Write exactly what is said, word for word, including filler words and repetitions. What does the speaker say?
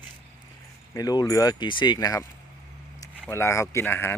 ไม่รู้เหลือกี่ซีกนะครับ เวลาเขากินอาหาร